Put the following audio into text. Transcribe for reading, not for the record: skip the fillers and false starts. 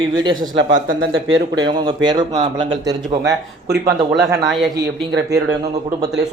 வீடியோஸில் பார்த்து அந்தந்த பேருக்குடையவங்க உங்கள் பேர்களுக்கான பலங்கள் தெரிஞ்சுக்கோங்க. குறிப்பாக அந்த உலக நாயகி அப்படிங்கிற பேருடையவங்க உங்கள் குடும்பத்திலே.